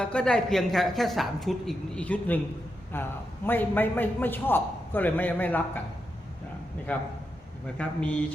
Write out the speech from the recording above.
ก็ได้เพียงแค่3ชุดอีกชุดหนึ่ง ไม่ชอบก็เลยไม่รับกัน นะครับเห็นไหมครับมี